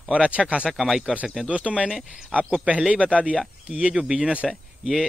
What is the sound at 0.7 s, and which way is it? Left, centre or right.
Speech, centre.